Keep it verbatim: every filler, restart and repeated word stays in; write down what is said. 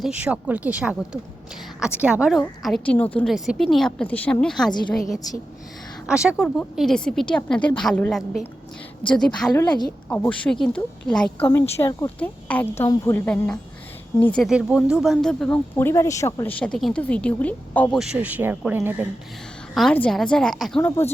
সকলকে স্বাগত। আজকে আবারও আরেকটি নতুন রেসিপি নিয়ে আপনাদের সামনে হাজির হয়ে গেছি। আশা করব এই রেসিপিটি আপনাদের ভালো লাগবে। যদি ভালো লাগে অবশ্যই কিন্তু like, comment, share করতে একদম ভুলবেন না। নিজেদের বন্ধু বান্ধব এবং পরিবারের সকলের সাথে কিন্তু ভিডিওগুলি অবশ্যই শেয়ার করে নেবেন। আর যারা যারা এখনও পর্যন্ত